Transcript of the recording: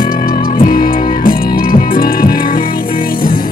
(no speech)